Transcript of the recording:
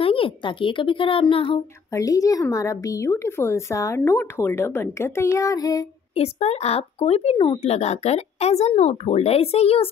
लगाएंगे ताकि ये कभी खराब ना हो। और लीजिए, हमारा ब्यूटीफुल सा नोट होल्डर बनकर तैयार है। इस पर आप कोई भी नोट लगाकर as a note holder इसे यूज।